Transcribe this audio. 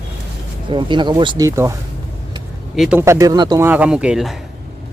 So ang pinaka worst dito, itong pader na to mga kamukil.